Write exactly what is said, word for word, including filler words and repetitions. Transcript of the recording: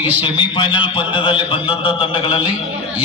ಈ ಸೆಮಿಫೈನಲ್ ಪಂದ್ಯದಲ್ಲಿ ಬಂದಂತ ತಂಡಗಳಲ್ಲಿ.